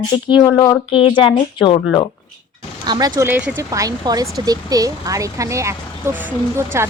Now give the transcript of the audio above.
যে কি হলো ওর কে জানে, চড়লো। আমরা চলে এসেছি পাইন ফরেস্ট দেখতে, আর এখানে এত সুন্দর।